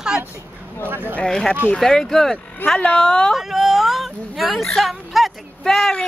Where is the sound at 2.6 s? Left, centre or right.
Left.